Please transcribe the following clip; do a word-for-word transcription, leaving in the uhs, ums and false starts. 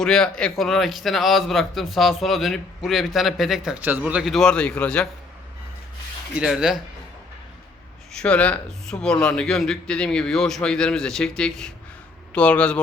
Buraya ek olarak iki tane ağız bıraktım. Sağa sola dönüp buraya bir tane petek takacağız. Buradaki duvar da yıkılacak. İleride. Şöyle su borularını gömdük. Dediğim gibi yoğuşma giderimizi de çektik. Doğalgaz.